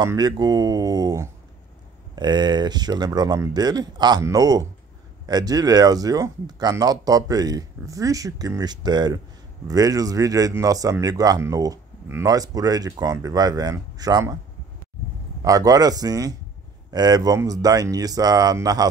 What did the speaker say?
Amigo, deixa eu lembrar o nome dele, Arnaud, é de Ilhéus, viu? Canal top aí. Vixe, que mistério. Veja os vídeos aí do nosso amigo Arnaud. Nós por aí de Kombi, vai vendo. Chama. Agora sim, vamos dar início à narração.